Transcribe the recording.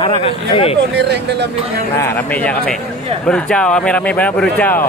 Nah, ramenya kami. Berucau, kami rame banar berucau.